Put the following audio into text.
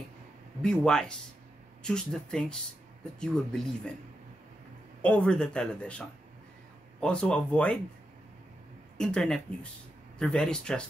Be wise. Choose the things that you will believe in over the television. Also, avoid internet news. They're very stressful.